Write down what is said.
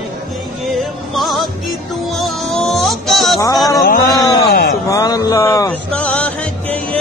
कि ये माँ की दुआओं का सुभान अल्लाह, सुभान अल्लाह। लगता है कि ये।